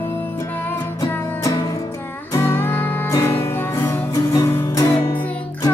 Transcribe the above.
แม้กำลังจะหายใจ เป็นสิ่งข